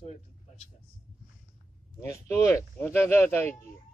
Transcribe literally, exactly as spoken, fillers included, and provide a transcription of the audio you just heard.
Стоит тут пачкаться. Не стоит? Ну тогда отойди.